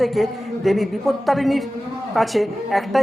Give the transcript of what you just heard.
থেকে দেবী বিপত্তারিণীর কাছে একটাই।